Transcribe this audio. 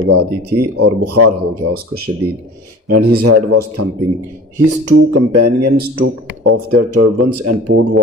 लगा दी थी और बुखार हो गया उसको शदीद। And his head was thumping. His two companions took off their turbans and poured.